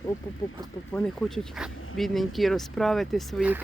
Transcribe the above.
Оп-оп-оп-оп. Вони хочуть, бідненькі, розправити свої.